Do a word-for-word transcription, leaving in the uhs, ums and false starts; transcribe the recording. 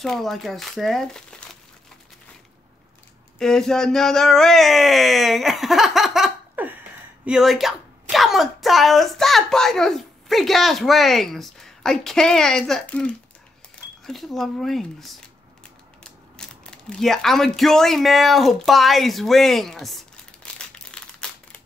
So, like I said, it's another ring! You're like, oh, come on, Tyler, stop buying those freak ass rings! I can't. It's a, mm, I just love rings. Yeah, I'm a girly man who buys rings.